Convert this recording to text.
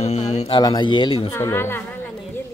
A la Nayeli de un solo. A la Nayeli.